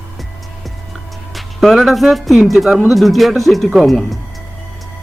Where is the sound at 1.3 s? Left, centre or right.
Centre.